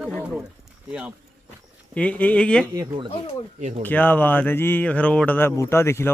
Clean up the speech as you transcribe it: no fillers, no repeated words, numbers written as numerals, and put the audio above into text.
एह् केह् ऐ? एह् अखरोट लग्गे, एह् अखरोट। क्या बात है जी, अखरोट दा बूह्टा दिक्खी लैओ।